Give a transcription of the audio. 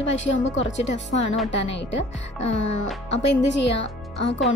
പശയാകുമ്പോൾ കുറച്ച് ടഫാണ് ഒട്ടാനായിട്ട്. അപ്പോൾ എന്ത് ചെയ്യുക, ആ.